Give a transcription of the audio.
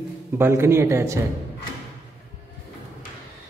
Balcony attach है।